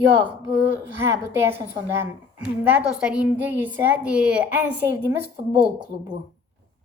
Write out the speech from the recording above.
Yox, bu, hə, bu deyəsən sonda. Hə. Və dostlar, indi isə ən sevdiyimiz futbol klubu.